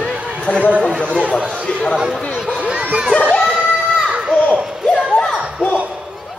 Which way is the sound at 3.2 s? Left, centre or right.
Left.